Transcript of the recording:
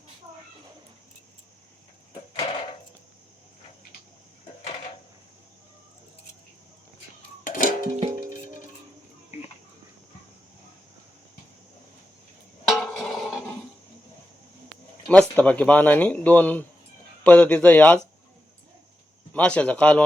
मस्त बाकी बाणाने दोन पद्धतीचं हे आज माशाचा कालवण.